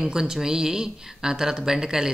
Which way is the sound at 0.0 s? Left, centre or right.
Centre.